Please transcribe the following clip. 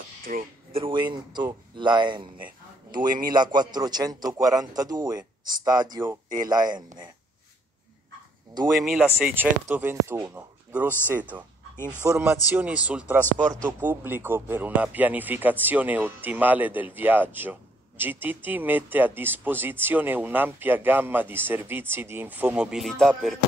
Druento, la N. 2442, Stadio, e la N. 2621, Grosseto. Informazioni sul trasporto pubblico per una pianificazione ottimale del viaggio. GTT mette a disposizione un'ampia gamma di servizi di infomobilità per